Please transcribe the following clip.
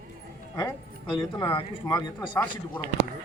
அதில் எத்தனை accused mark, எத்தனை சார்ஜ் ஷீட் போடப்பட்டிருக்கு?